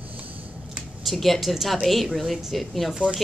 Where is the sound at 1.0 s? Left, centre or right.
Centre.